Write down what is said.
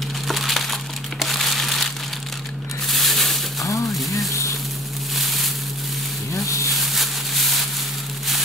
Oh, yes. Yes.